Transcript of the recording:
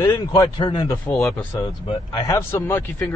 They didn't quite turn into full episodes, but I have some Mucky Finger